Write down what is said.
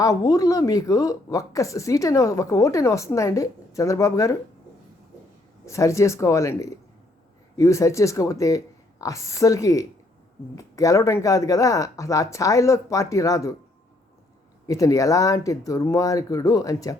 ఆ ఊర్లో మీకు ఒక్క సీట్ అయినా, ఒక ఓటైనా వస్తుందా అండి చంద్రబాబు గారు? సరి చేసుకోవాలండి. ఇవి సరి చేసుకోకపోతే అస్సలకి గెలవటం కాదు కదా, అసలు ఆ ఛాయలో పార్టీ రాదు. ఇతను ఎలాంటి దుర్మార్గుడు అని చెప్ప.